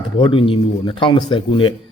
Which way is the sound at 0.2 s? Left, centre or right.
Left.